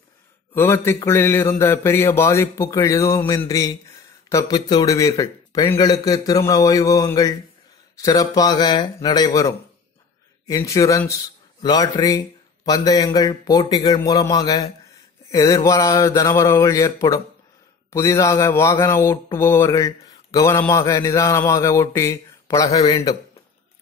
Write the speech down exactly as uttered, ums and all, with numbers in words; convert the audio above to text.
விபத்துக்களில் இருந்த பெரிய பாதிப்புகள் எதுவுமின்றி தப்பித்து விடுவீர்கள். பெண்களுக்கு திருமண வைபவங்கள் சிறப்பாக நடைபெறும். இன்சூரன்ஸ், லாட்டரி, பந்தயங்கள், போட்டிகள் மூலமாக எதிர்பாராத தனவரவுகள் ஏற்படும். புதிதாக வாகன ஓட்டுபவர்கள் கவனமாக நிதானமாக ஓட்டி பழக வேண்டும்.